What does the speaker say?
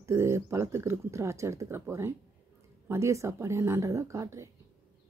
பழத்துக்கு இருக்கும் திராட்சை எடுத்துக்கிற போகிறேன். மதிய சாப்பாடு என்னன்றதை காட்டுறேன்.